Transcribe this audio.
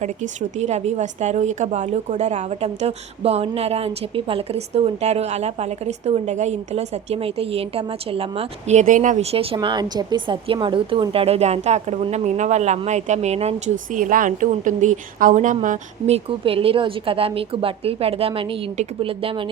అక్కడికి శృతి, రవి వస్తారు. ఇక బాలు కూడా రావటంతో బాగున్నారా అని చెప్పి పలకరిస్తూ ఉంటారు. అలా పలకరిస్తూ ఉండగా ఇంతలో సత్యం అయితే ఏంటమ్మా చెల్లమ్మ, ఏదైనా విశేషమా అని చెప్పి సత్యం అడుగుతూ ఉంటాడు. దాంతో అక్కడ ఉన్న మీనా వాళ్ళ అమ్మ అయితే మీనాని చూసి ఇలా అంటూ ఉంటుంది. అవునమ్మా, మీకు పెళ్లి రోజు కదా, మీకు బట్టలు పెడదామని ఇంటికి పిలుద్దామని.